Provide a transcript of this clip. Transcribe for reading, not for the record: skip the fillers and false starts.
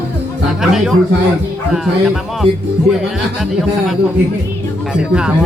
ตัดมาให้ครูชัยครูชัยติดเทียมนะลูกนี้ ผู้สื่อข่าว